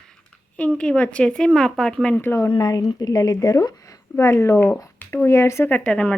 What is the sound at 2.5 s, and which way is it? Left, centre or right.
A woman's voice, left.